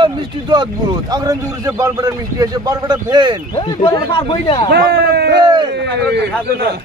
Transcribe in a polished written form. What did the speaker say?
মিষ্টি তো অদ্ভুত। আংরান জুড়েছে বারবারের মিষ্টি আছে, বারবারটা ফেল। পারবই না। ফেল।